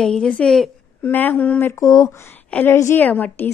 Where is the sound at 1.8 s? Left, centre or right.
Left.